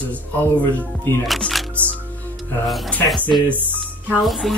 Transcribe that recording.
All over the United States. Texas, California.